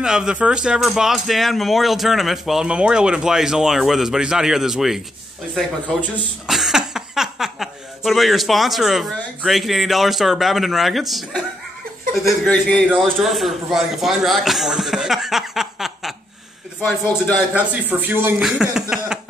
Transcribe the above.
Of the first ever Boss Dan Memorial Tournament. Well, Memorial would imply he's no longer with us, but he's not here this week. I'd like to thank my coaches. What about your sponsor of Great Canadian Dollar Store Badminton Rackets? I thank the Great Canadian Dollar Store for providing a fine racket for us today. The fine folks at Diet Pepsi for fueling me and